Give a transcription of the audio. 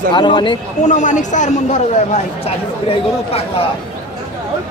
আনুমানিক? অনুমানিক 4 মণ ধরা যায় ভাই।